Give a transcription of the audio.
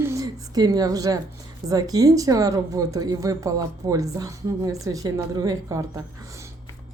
З ким я вже закінчила роботу і випала польза, ще й на других картах.